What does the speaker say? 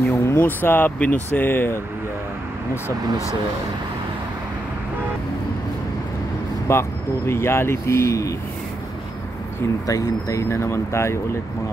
Yung Musa Binuser. Yan, Musa Binuser. Back to reality. Hintay-hintay na naman tayo ulit, mga